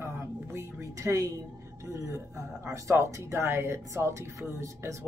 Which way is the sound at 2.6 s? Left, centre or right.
Right.